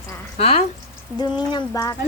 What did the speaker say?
Ha? Dumi ng baka.